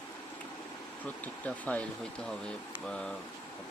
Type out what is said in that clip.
প্রত্যেকটা ফাইল হইতে হবে।